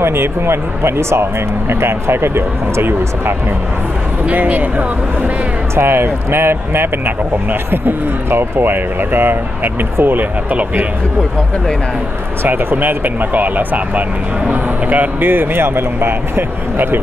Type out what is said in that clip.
วันนี้เพิ่งวันที่2เองอาการไข้ก็เดี๋ยวคงจะอยู่อีกสักพักหนึ่ง คุณแม่ พร้อมคุณแม่ ใช่แม่เป็นหนักกว่าผมหน่อย เขาป่วยแล้วก็ admit คู่เลยครับตลกดี คือป่วยพร้อมกันเลยนาย ใช่แต่คุณแม่จะเป็นมาก่อนแล้ว3 วัน แล้วก็ดื้อไม่ยอมไปโรงพยาบาล ก็ถือ